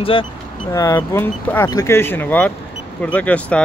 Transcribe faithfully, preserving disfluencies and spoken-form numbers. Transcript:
Öncə bunun application'ı var. Burada göstərir.